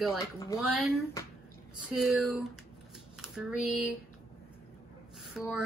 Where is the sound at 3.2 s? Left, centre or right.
Centre.